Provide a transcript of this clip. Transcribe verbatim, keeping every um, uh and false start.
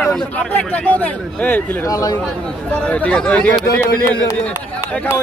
এই ঠিক আছে, ঠিক আছে, ঠিক আছে, ঠিক আছে।